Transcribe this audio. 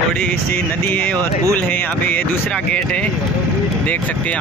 थोड़ी सी नदी है और पुल है यहाँ पे, ये दूसरा गेट है, देख सकते हैं।